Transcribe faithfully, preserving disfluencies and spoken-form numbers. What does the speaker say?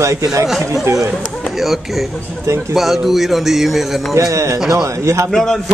I can actually do it. Yeah, okay. Thank you. But I'll do it on the email and all. Yeah, yeah, yeah. No, you have to. Not on.